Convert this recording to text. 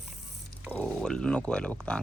ओ, वल्ल नको व्हायला फक्त.